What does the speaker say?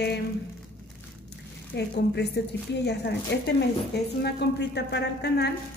Compré este tripié, ya saben. Este es una comprita para el canal.